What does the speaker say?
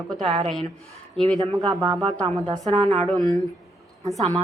తయారయ్యెను. ఈ విధముగా బాబా తాము దసరా నాడు.